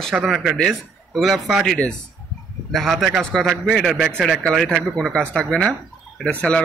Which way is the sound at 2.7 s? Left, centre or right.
Centre.